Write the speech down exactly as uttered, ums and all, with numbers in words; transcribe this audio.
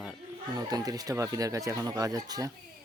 আর নতুন তিরিশটা বাপিদার কাছে এখনও কাজ হচ্ছে।